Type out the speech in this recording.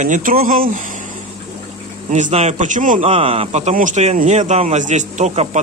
Не трогал. Не знаю почему. Потому что я недавно здесь только